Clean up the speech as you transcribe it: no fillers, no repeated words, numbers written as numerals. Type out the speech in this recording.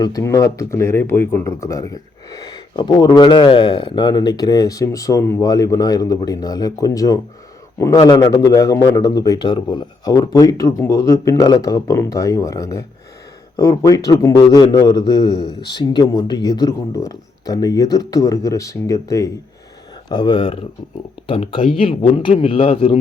திம்னாத்துக்கு நேரே போய் கொண்டிருக்கிறார்கள். அப்போது ஒருவேளை நான் நினைக்கிறேன், சிம்சோன் வாலிபனாக இருந்தபடினால கொஞ்சம் முன்னால் நடந்து வேகமாக நடந்து போயிட்டார் போல். அவர் போயிட்டுருக்கும்போது பின்னால் தகப்பனும் தாயும் வராங்க. அவர் போயிட்டுருக்கும்போது என்ன வருது? சிங்கம் ஒன்று எதிர்கொண்டு வருது. தன்னை எதிர்த்து வருகிற சிங்கத்தை அவர் தன் கையில் ஒன்றும் இல்லாதிருந்து.